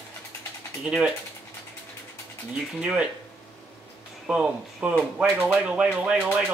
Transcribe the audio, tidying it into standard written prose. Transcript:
You can do it. You can do it. Boom, boom, waggle, waggle, waggle, waggle, waggle.